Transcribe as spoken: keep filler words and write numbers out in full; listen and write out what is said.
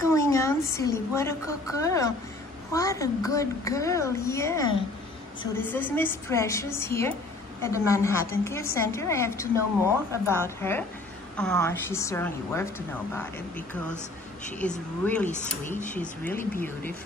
Going on, silly? What a good girl. What a good girl, yeah. So this is Miss Precious here at the Manhattan Care Center. I have to know more about her. Uh, she's certainly worth to know about it because she is really sweet. She's really beautiful.